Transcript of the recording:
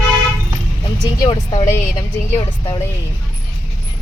ನಮ್ಮ ಜಿಂಗ್ಲಿ ಓಡಿಸ್ತಾವಳೆ, ನಮ್ಮ ಜಿಂಗ್ಲಿ ಓಡಿಸ್ತಾವಳೆ.